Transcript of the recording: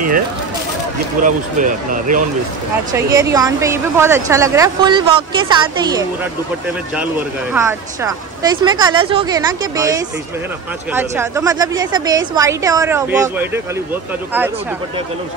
है ये पूरा उसमें अपना रेयॉन बेस पे। अच्छा, ये रियॉन पे, ये भी बहुत अच्छा लग रहा है, फुल वर्क के साथ है ये। पूरा दुपट्टे में जाल वर्क है। हाँ अच्छा, तो इसमें कलर्स हो गए ना कि बेस? इसमें है ना 5 कलर। अच्छा, तो मतलब जैसे बेस व्हाइट है और बेस व्हाइट है, खाली वर्क का जो कलर है दुपट्टे का कलर।